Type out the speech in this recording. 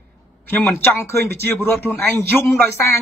ខ្ញុំមិនចង់ឃើញប្រជាពលរដ្ឋខ្លួនឯងយំដោយសារ